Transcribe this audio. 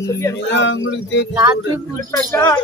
உங்களுக்கு.